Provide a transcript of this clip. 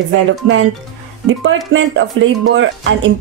Development, Department of Labor and